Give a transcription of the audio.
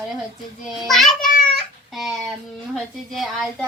হচ্ছে যে হ্যাঁ, হচ্ছে যে আলতা।